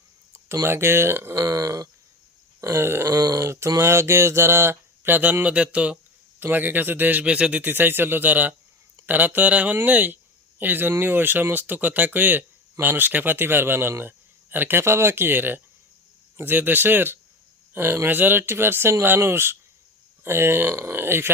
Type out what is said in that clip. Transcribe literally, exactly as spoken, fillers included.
তোমাকে আহ, আহ, তোমাকে যারা প্রাধান্য দিত, তোমাকে কাছে দেশ বেচে দিতে চাইছিল যারা, তারা তো আর এখন নেই। এই জন্য ওই সমস্ত কথা কয়ে মানুষ খেপাতে পারবা না না। আর খেপাবা কি এরে, যে দেশের মেজরিটি পার্সেন্ট মানুষ এই।